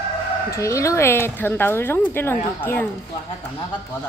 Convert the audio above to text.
Chỉ lúc ấy thần tàu giống cái lần thì kia.